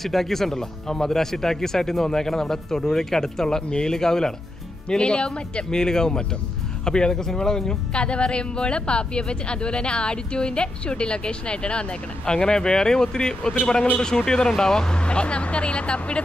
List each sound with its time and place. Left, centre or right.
0.0 s speech: centre; by 16.2 s left